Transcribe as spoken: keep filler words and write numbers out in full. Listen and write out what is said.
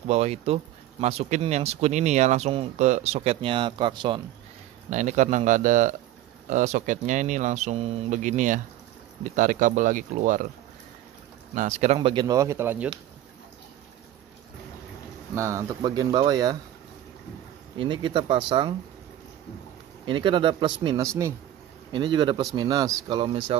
Bawah itu masukin yang sekun ini ya, langsung ke soketnya klakson. Nah, ini karena nggak ada uh, soketnya, ini langsung begini ya, ditarik kabel lagi keluar. Nah, sekarang bagian bawah kita lanjut. Nah, untuk bagian bawah ya, ini kita pasang. Ini kan ada plus minus nih, ini juga ada plus minus. Kalau misal